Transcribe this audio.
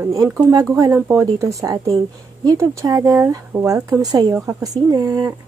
And kung bago ka lang po dito sa ating YouTube channel, welcome sa iyo, kakusina!